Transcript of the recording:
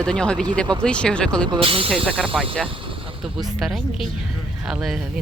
До нього підійде поближче, вже коли повернуся із Закарпаття. Автобус старенький, але він.